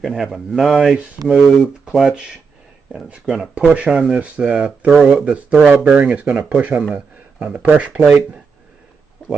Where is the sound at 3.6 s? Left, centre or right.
Right.